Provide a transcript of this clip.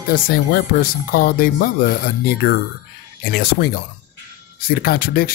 That same white person called their mother a nigger and they'll swing on them. See the contradiction?